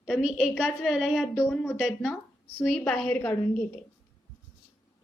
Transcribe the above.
तर मी एकाच वेळेला ह्या दोन मोत्यातनं सुई बाहेर काढून घेते.